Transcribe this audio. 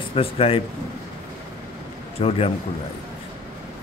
Prescribe sodium chloride.